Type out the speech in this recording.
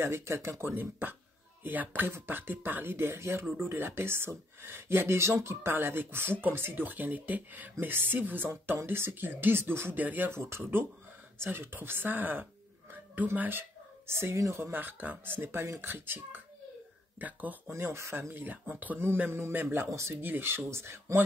Avec quelqu'un qu'on n'aime pas. Et après, vous partez parler derrière le dos de la personne. Il y a des gens qui parlent avec vous comme si de rien n'était. Mais si vous entendez ce qu'ils disent de vous derrière votre dos, ça, je trouve ça dommage. C'est une remarque, hein. Ce n'est pas une critique. D'accord? On est en famille, là. Entre nous-mêmes, là, on se dit les choses. Moi,